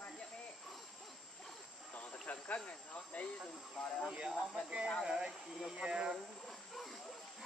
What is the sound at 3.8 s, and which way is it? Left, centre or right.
Speech, centre.